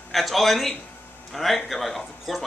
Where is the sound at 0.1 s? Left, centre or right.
Centre.